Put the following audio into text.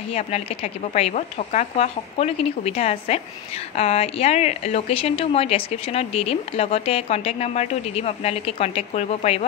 আহি আপোনালোকে থাকিব পাৰিব। থকা খোৱা সকলোখিনি সুবিধা আছে। ইয়াৰ লোকেশ্যনটো মই ডেছক্ৰিপশ্যনত দি দিম, লগতে কণ্টেক্ট নাম্বাৰটো দি দিম, আপোনালোকে কণ্টেক্ট কৰিব পাৰিব।